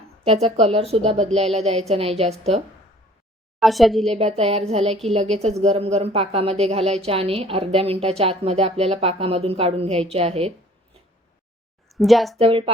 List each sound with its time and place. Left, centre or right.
0.3 s speech: right
3.6 s a woman's voice: centre
4.1 s speech: right
11.9 s speech: centre
12.4 s speech: right